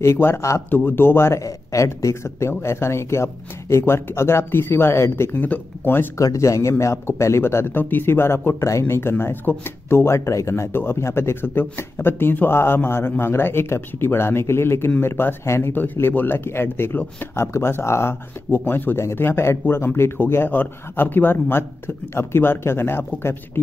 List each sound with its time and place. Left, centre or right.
0.0 s speech: left
0.7 s speech: left
1.4 s a man's voice: left
2.2 s speech: left
6.1 s a man's voice: left
15.7 s speech: left
18.5 s speech: left
19.1 s speech: left